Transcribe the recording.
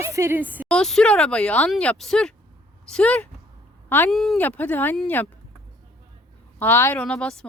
Aferin size. O sür arabayı. An yap sür. Sür. An yap hadi an yap. Hayır, ona basma.